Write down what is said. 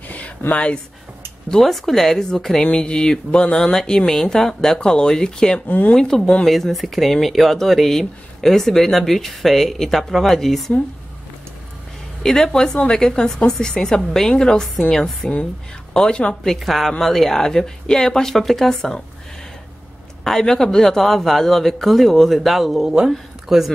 Mais 2 colheres do creme de banana e menta da Ecology, que é muito bom mesmo esse creme, eu adorei. Eu recebi ele na Beauty Fair e tá aprovadíssimo. E depois vocês vão ver que ele fica nessa consistência bem grossinha assim. Ótimo aplicar, maleável. E aí eu parti pra aplicação. Aí meu cabelo já tá lavado, eu lavei Curly Wurly da Lola.